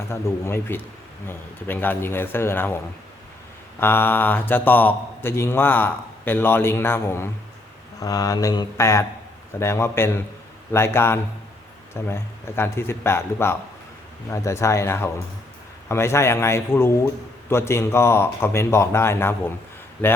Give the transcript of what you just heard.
ถ้าดูไม่ผิดนี่จะเป็นการยิงเลเซอร์นะครับผม จะตอกจะยิงว่าเป็นลอลิงนะครับผม18แสดงว่าเป็นรายการ ใช่ไหมรายการที่ 18 หรือเปล่า น่าจะใช่นะครับผม ทำไมใช่ยังไงผู้รู้ตัวจริงก็คอมเมนต์บอกได้นะครับผมแล้ว